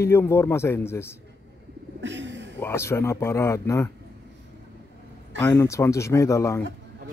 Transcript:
Lilium Wormasensis. Was für ein Apparat, ne? 21 Meter lang.